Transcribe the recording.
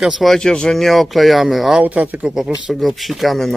Słuchajcie, że nie oklejamy auta, tylko po prostu go psikamy na